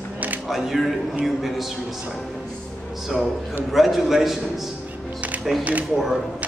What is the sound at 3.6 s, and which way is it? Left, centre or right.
A man's voice, centre.